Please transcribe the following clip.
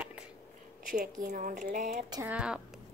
Checking on the laptop.